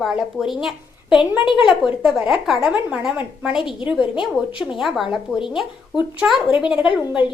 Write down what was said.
வாழ போறீங்க. பெண்மணிகளை பொறுத்தவரை கணவன் மனைவி இருவருமே ஒற்றுமையா வாழ போறீங்க. உற்றார் உறவினர்கள் உங்கள்